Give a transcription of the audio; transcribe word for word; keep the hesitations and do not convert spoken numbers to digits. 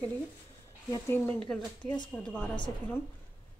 के लिए या तीन मिनट के लिए रख दिया। इसको दोबारा से फिर हम।